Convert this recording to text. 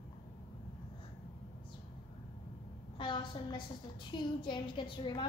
Ty Lawson misses the two. James gets the rebound.